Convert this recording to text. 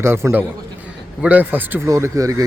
Turf ഉണ്ടാവുക. ഇവിടെ first ഫ്ലോറിൽ കയറി.